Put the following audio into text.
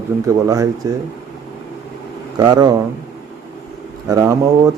অর্জুনকে বলা হয়েছে, কারণ রাম।